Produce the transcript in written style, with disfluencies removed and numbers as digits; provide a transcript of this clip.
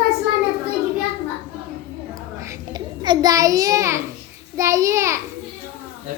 Aslan yaptığı gibi yapma. Dayı. Dayı.